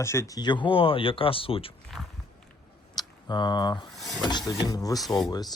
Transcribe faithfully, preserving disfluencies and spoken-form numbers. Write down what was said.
Значить, його яка суть? А, бачите, він висовується.